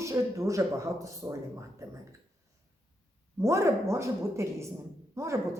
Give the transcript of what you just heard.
Дуже-дуже багато солі матиме. Море може бути різним. Може бути.